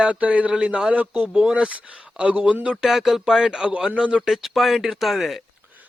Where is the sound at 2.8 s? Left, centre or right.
Centre.